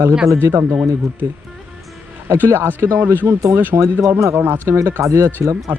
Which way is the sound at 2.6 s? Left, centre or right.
Right.